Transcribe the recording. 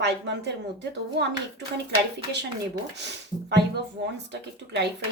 5 মান্থের মধ্যে। তবুও আমি একটুখানি ক্ল্যারিফিকেশান নেব। ফাইভ অফ ওয়ান্সটাকে একটু ক্ল্যারিফাই।